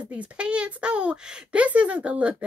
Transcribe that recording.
These pants though, this isn't the look that